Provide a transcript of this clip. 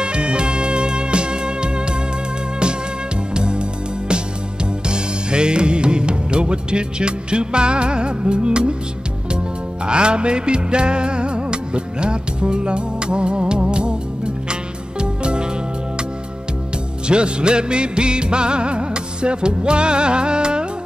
Pay no attention to my moods. I may be down, but not for long. Just let me be myself a while.